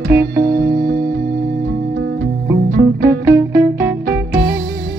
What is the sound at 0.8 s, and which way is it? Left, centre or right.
Music, right.